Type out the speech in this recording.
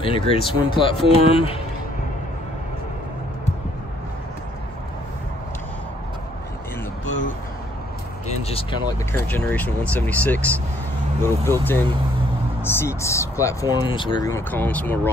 Integrated swim platform. And in the boat, again, just kind of like the current generation 176, little built-in seats, platforms, whatever you want to call them, some more.